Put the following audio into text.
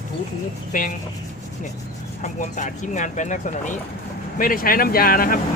ถูถูแปรง เนี่ยทำความสะอาดชิ้นงานเป็นลักษณะนี้ ไม่ได้ใช้น้ำยานะครับ